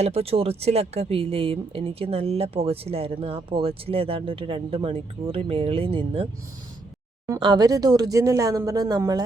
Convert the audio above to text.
ചിലപ്പോൾ ചൊറിച്ചിലൊക്കെ ഫീൽ ചെയ്യും. എനിക്ക് നല്ല പുകച്ചിലായിരുന്നു. ആ പുകച്ചിൽ ഏതാണ്ട് ഒരു 2 മണിക്കൂർ മേളിൽ നിന്ന് അവരിത് ഒറിജിനലാണെന്ന് പറഞ്ഞാൽ നമ്മളെ.